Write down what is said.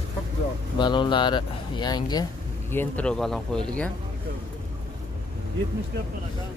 Balonlari yangi, Gentro balon qo'yilgan. 70 deyapman aka.